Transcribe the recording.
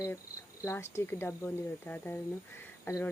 Plastic ಡಬ್ಬ ಒಂದಿರುತ್ತೆ, ಅದನ್ನು ಅದರೊಳಗೆ.